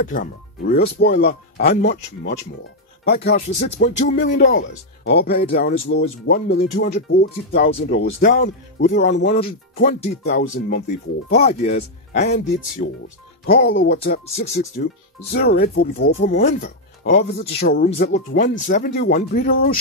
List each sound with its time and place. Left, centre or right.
0.0 s speech: left